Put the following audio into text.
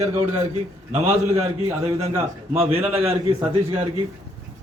గౌడ్ గారికి, నవాజులు గారికి, అదేవిధంగా మా వేనన్న గారికి, సతీష్ గారికి.